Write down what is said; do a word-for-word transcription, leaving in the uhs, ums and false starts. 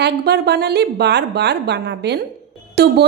একবার বানালে বারবার বানাবেন। তো।